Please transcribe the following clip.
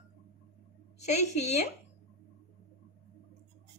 شايفين؟